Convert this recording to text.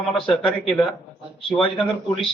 आम्हाला सहकार्य केलं. शिवाजीनगर पोलीस.